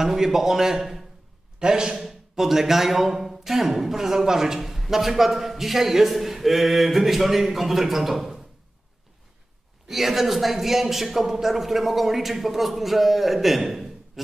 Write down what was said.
Panuje, bo one też podlegają czemu? I proszę zauważyć, na przykład dzisiaj jest wymyślony komputer kwantowy. Jeden z największych komputerów, które mogą liczyć po prostu, że dym.